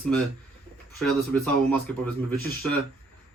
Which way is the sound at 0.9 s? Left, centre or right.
Centre.